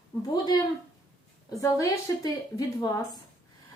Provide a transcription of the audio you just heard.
Буде залежати від вас.